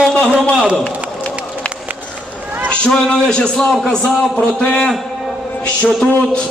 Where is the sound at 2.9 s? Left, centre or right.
Centre.